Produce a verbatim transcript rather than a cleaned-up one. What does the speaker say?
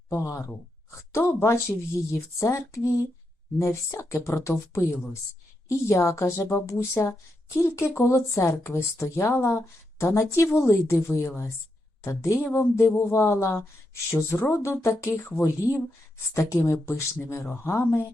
Пару. Хто бачив її в церкві, не всяке протовпилось. І я, каже бабуся, тільки коло церкви стояла та на ті воли дивилась, та дивом дивувала, що зроду таких волів з такими пишними рогами.